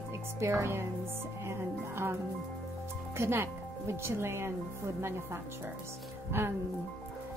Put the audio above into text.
Experience and connect with Chilean food manufacturers.